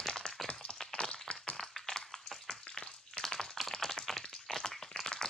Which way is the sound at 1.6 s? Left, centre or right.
Centre.